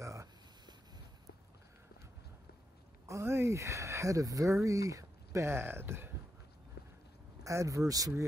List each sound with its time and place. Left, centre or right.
0.0 s a sound: right
3.1 s speech: right
7.4 s speech: right